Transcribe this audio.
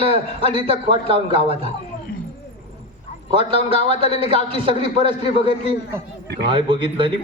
आणि तिथं खोट लावून गावात आले. खोट लावून गावात आले आणि गावची सगळी परिस्थिती बघितली. काय बघितलं आणि?